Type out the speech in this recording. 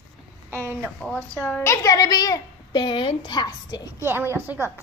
And also, it's gonna be fantastic. Yeah, and we also got